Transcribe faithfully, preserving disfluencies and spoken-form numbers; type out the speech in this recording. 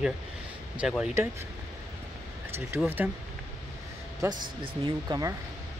Here, Jaguar E-Type, actually two of them, plus this newcomer.